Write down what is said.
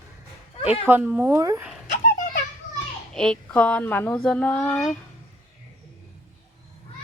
এইখন মোৰ, এইখন মানুহজনৰ।